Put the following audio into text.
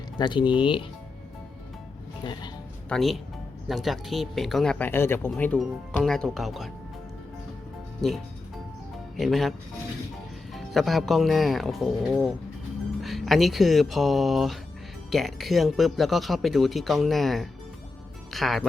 แล้วทีนี้ นะตอนนี้หลังจากที่เปลี่ยนกล้องหน้าไปเดี๋ยวผมให้ดูกล้องหน้าตัวเก่าก่อน นี่ เห็นไหมครับ สภาพกล้องหน้า โอ้โห อันนี้คือพอแกะเครื่องปุ๊บ แล้วก็เข้าไปดูที่กล้องหน้า ขาดมา